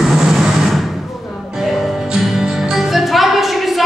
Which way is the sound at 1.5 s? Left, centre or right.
Centre.